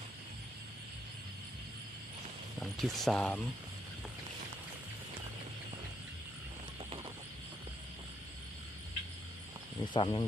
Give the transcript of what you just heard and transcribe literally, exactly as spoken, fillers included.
หลังที่สาม หลังที่สามยัง